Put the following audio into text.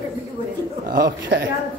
Okay.